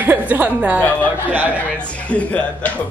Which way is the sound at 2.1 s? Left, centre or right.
Left.